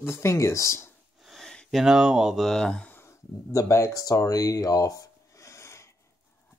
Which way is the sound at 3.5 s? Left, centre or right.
Left.